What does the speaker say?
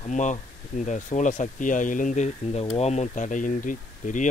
அம்மா இந்த சூழ சக்தியாக எழுந்து இந்த ஓமம் தடையின்றி பெரிய.